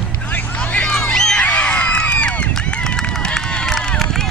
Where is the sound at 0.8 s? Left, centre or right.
Centre.